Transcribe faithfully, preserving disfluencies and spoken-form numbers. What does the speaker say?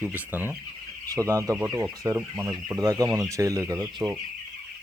చూపిస్తాను. సో దాంతోపాటు ఒకసారి మనకు ఇప్పటిదాకా మనం చేయలేదు కదా, సో.